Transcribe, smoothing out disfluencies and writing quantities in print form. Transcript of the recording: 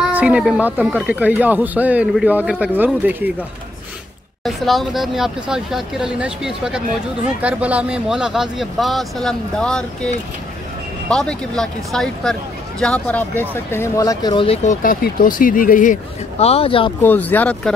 सीने पे मातम करके कहे या हुसैन। वीडियो आखिर तक ज़रूर देखिएगा। अस्सलाम, मैं आपके साथ शाकिर अली नजफी इस वक्त मौजूद हूँ करबला में मौला गाज़ी अब्बास अलमदार के बाबे किबला की साइड पर, जहाँ पर आप देख सकते हैं मौला के रोज़े को काफ़ी तौसी दी गई है। आज आपको ज़ियारत करा।